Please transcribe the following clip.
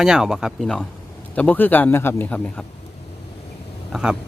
ยาวบ่ครับพี่น้องจะบ่คือกันนะครับนี่ครับนี่ครับ นะครับ